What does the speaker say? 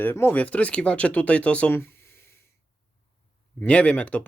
Mówię, wtryskiwacze tutaj to są, nie wiem, jak to